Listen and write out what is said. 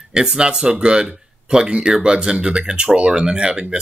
It's not so good plugging earbuds into the controller and then having this